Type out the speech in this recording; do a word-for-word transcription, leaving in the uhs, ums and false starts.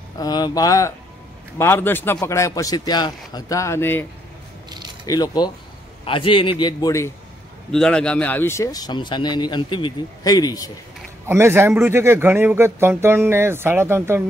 બાર બાર દસના પકડાયા પછી ત્યાં હતા અને એ લોકો આજે એની ડેડ બોડી દુધાણા ગામે આવી છે. શમશાને એની અંતિમ વિધિ થઈ રહી છે. અમે સાંભળ્યું છે કે ઘણી વખત ત્રણ ત્રણ ને સાડા ત્રણ ત્રણ.